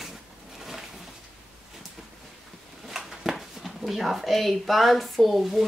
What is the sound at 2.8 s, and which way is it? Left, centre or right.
Speech, centre.